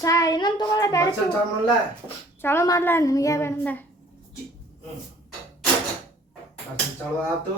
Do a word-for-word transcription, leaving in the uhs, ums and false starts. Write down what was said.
ಇನ್ನೊಂದು ತಗೊಳ್ಳ ಬೇಡ. ಚಾಲು ಮಾಡಲ್ಲ. ಚಾಲೂ ಮಾಡ್ಲಾ ನಿನಗೆ ಬೇಡ. ಚಾಲು ಆತು.